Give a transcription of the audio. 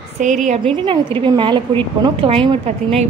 சரி அப்படின்ட்டு நாங்கள் திருப்பி மேலே கூட்டிகிட்டு போனோம். கிளைமேட் பார்த்திங்கன்னா.